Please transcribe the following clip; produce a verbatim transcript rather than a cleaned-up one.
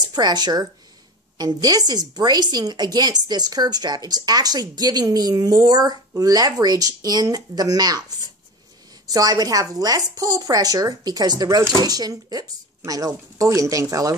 Pressure, and this is bracing against this curb strap. It's actually giving me more leverage in the mouth. So I would have less pull pressure because the rotation, oops, my little bullion thing fell over.